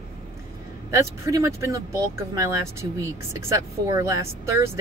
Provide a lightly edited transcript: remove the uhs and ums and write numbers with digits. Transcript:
That's pretty much been the bulk of my last 2 weeks, except for last Thursday.